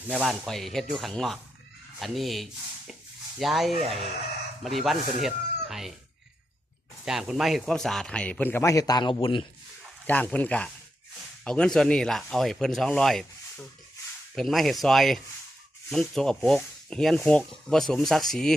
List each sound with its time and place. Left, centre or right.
0.3 s speech: centre
7.0 s a man's voice: centre; by 8.6 s left
8.6 s speech: left
10.1 s speech: centre